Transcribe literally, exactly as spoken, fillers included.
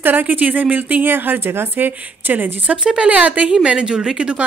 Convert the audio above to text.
तरह की चीज़ें मिलती हैं हर जगह से। चलें जी, सबसे पहले आते ही मैंने ज्वेलरी की दुकान।